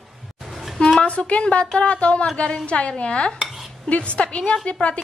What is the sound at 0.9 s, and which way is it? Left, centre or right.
A woman's voice, left.